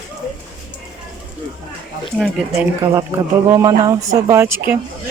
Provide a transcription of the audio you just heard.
Бідненька лапка поломана у собачки.